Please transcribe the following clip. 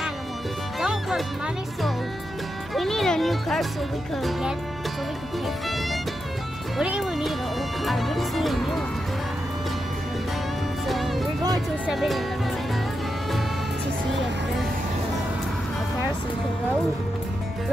Animals don't cost money, so we need a new car so we could pay for it. We don't even need an old car, we just need a new one. So we're going to 7-Eleven right now to see if there's a car so we could go.